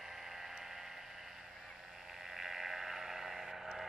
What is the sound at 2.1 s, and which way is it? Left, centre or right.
Sheep, centre.